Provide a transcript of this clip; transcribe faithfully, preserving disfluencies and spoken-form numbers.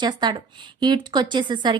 చేస్తాడు. ఈడ్చుకొచ్చేసేసరికి.